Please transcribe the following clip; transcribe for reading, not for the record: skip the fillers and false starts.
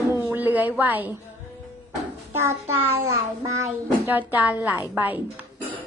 งูเลื้อยไว จอจานหลายใบ จอจานหลายใบ